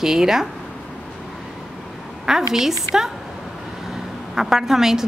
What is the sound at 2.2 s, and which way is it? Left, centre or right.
A woman's voice, centre.